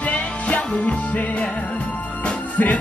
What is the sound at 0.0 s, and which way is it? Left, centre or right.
Music, left.